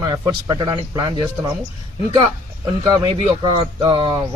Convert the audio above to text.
Efforts పెట్టడానికి plan చేస్తున్నాము. ఇంకా మేబీ ఒక